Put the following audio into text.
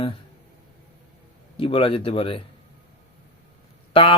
কি বলা যেতে পারে, তা।